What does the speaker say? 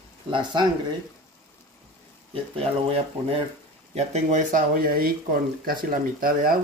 La sangre. Y esto ya lo voy a poner. Ya tengo esa olla ahí con casi la mitad de agua.